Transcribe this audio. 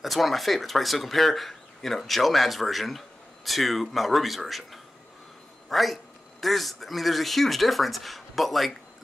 That's one of my favorites, right? So compare, you know, Jomad's version to Malrubi's version, right? There's a huge difference, but like